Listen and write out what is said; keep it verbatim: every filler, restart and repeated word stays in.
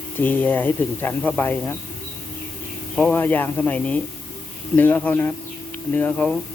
เจียให้ถึงชั้นผ้าใบนะครับ เพราะว่ายางสมัยนี้ เนื้อเขานะครับ เนื้อเขา